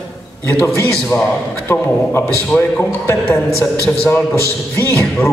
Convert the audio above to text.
Je to výzva k tomu, aby svoje kompetence převzal do svých rukou.